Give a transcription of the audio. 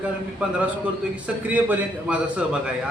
कारण मी 15 करतोय की सक्रियपणे माझा सहभाग आहे.